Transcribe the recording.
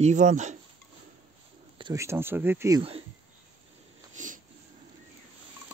Iwan. Ktoś tam sobie pił.